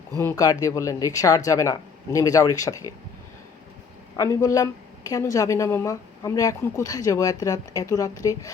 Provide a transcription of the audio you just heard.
হুঙ্কার দিয়ে বললেন, রিক্সা আর যাবে না, নেমে যাও রিক্সা থেকে। আমি বললাম, কেন যাবে না মামা, আমরা এখন কোথায় যাব এত রাত্রে?